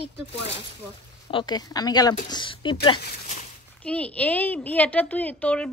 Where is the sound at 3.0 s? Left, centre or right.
Left.